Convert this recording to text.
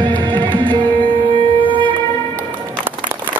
(no speech)